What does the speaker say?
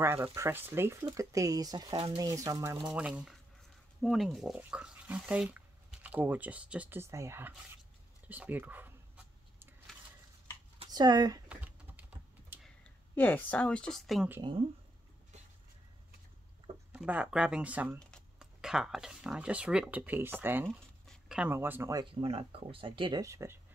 Grab a pressed leaf. Look at these. I found these on my morning walk. Aren't they gorgeous? Just as they are. Just beautiful. So, yes, I was just thinking about grabbing some card. I just ripped a piece then. Camera wasn't working when, of course, I did it, but